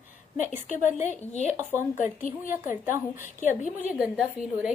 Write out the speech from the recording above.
मैं इसके बदले ये अफर्म करती हूँ या करता हूँ कि अभी मुझे गंदा फील हो रहा है।